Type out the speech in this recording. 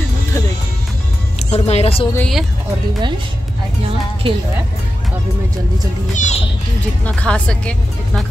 तो देखिए, और मायरा सो गई है और दिव्यांश यहाँ खेल रहा है। अभी मैं जल्दी जल्दी ये खा लेती हूँ, जितना खा सके उतना।